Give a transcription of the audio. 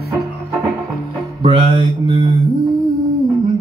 Bright moon.